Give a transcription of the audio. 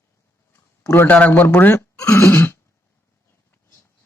পুরোটা আরেকবার পড়ি।